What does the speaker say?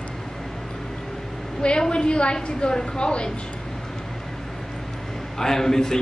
Where would you like to go to college? I haven't been thinking.